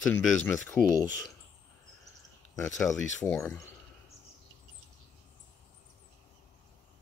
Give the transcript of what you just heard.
Molten bismuth cools. That's how these form.